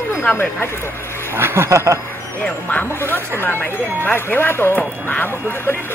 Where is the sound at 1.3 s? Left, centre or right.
Right.